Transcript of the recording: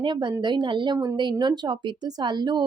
ಬಂದು ಇನ್ನು ಅಲ್ಲೇ ಮುಂದೆ ಇನ್ನೊಂದು ಶಾಪ್ ಇತ್ತು. ಸೊ ಅಲ್ಲೂ.